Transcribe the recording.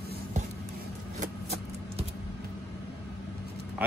I